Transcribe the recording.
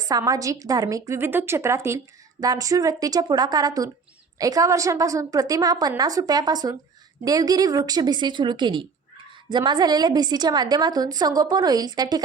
सामाजिक, धार्मिक विविध क्षेत्रातील दानशूर व्यक्तीच्या पुढाकारातून एका वर्षांपासून प्रतिमहा 50 रुपयापासून देवगिरी वृक्ष भिसी सुरू केली. जमा झालेल्या भिसीच्या माध्यमातून संगोपन होईल त्या ठिकाणी.